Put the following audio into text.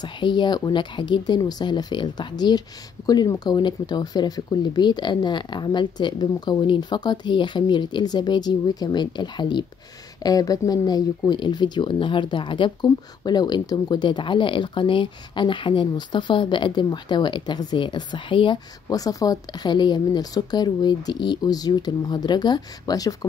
صحية وناجحة جدا وسهلة في التحضير، كل المكونات متوفرة في كل بيت. أنا عملت بمكونين فقط، هي خميرة الزبادي وكمان الحليب. بتمنى يكون الفيديو النهاردة عجبكم، ولو أنتم جداد على القناة، أنا حنان مصطفى بقدم محتوى التغذية الصحية، وصفات خالية من السكر والدقيق والزيوت المهدرجة، وأشوفكم.